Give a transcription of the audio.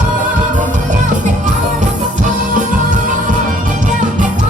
อยากแต่งงานแล้วก็พอ อยากแต่งงาน